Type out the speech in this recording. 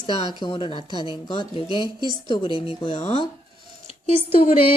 직사각형으로 나타낸 것, 이게 히스토그램이고요. 히스토그램.